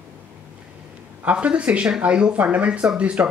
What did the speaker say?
After the session, I hope fundamentals of this topic.